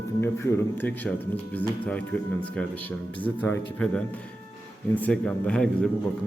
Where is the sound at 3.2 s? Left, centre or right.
Centre.